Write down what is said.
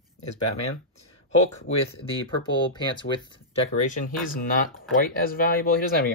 is Batman. Hulk with the purple pants with decoration. He's not quite as valuable. He doesn't have any